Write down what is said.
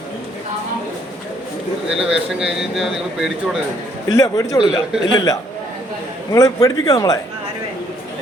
ഇതിലെ വേഷം കഴിഞ്ഞ് കഴിഞ്ഞാൽ നിങ്ങൾ പേടിച്ചോടരുത്. ഇല്ല, പേടിച്ചോടില്ല. ഇല്ലില്ല, നിങ്ങൾ പേടിപ്പിക്കോ നമ്മളെ?